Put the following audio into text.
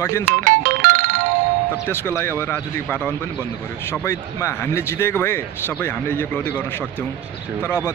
सकिन्छ भने हामी, तर त्यसको लागि अब राजनीतिक वातावरण पनि बन्नु पऱ्यो। सबैमा हामीले जितेको भए सबै हामीले एकलौटी गर्न सक्थ्यौँ, तर अब।